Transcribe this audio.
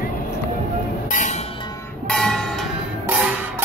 (no speech)